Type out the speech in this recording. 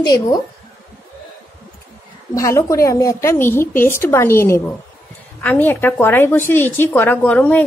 দেব। ভালো করে আমি একটা মিহি পেস্ট বানিয়ে নেব। আমি একটা কড়াই বসিয়ে দিয়েছি, কড়া গরম হয়ে